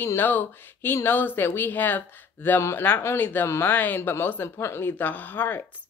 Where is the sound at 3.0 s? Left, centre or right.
Left.